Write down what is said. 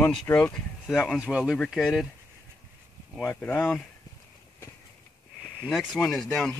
One stroke, so that one's well lubricated. Wipe it down. The next one is down